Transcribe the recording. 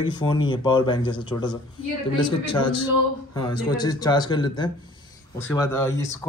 Phone ही है, power bank जैसा छोटा सा। तो पहले इसको चार्ज, हाँ इसको अच्छे से चार्ज कर लेते हैं। उसके बाद ये इसको।